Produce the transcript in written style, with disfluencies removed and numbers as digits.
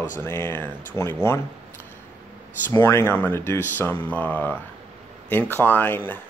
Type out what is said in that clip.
2021. This morning I'm going to do some incline